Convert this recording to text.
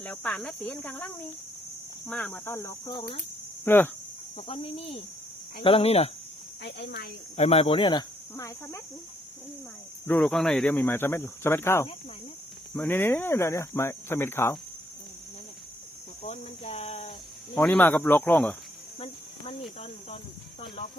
แล้วป่าแม่เตียนกลางล่างนี่มาเมื่อตอนหลอกโครงนะ เหรอ เมื่อก่อนไม่มีไอ้ กำลังนี่นะ ไอ้ไม้ ไอ้ไม้โปเนี่ยนะ ไม้สะเม็ดนี่ไม่มีไม้ ดูดูข้างในเดี๋ยวมีไม้สะเม็ดอยู่สะเม็ดข้าว เม็ดไม้เม็ด มันนี่นี่เดี๋ยวนี้ไม้สะเม็ดขาว เออนั่นแหละเมื่อก่อนมันจะ อ๋อนี่มากับล็อกคลองเหรอ มันมีตอนล็อก